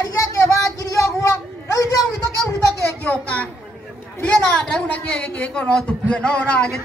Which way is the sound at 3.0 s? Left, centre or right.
Centre.